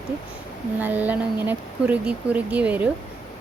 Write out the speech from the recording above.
നല്ലോണം ഇങ്ങനെ കുറുകി കുറുകി വരും.